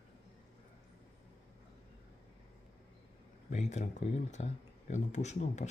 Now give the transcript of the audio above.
Bem tranquilo, tá? Eu não puxo não, pode.